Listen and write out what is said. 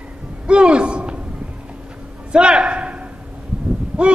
Use. Select.